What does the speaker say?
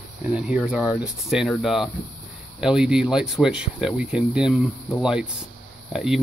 And then here's our just standard LED light switch that we can dim the lights at evening.